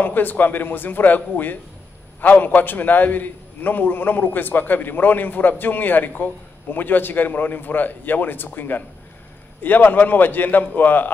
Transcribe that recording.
Mu kwezi kwa mbere muzi imvura yaguye, haba mu kwa 12 no muri ukwezi kwa kabiri murabona imvura, by'umwihariko mu mujyi wa Kigali murabona imvura yabonetse uko ingana. Iyo abantu barimo bagenda.